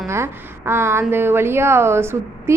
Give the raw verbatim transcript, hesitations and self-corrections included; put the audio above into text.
அந்த வழியாக சுற்றி.